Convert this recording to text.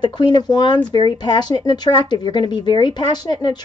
The Queen of Wands, very passionate and attractive. You're going to be very passionate and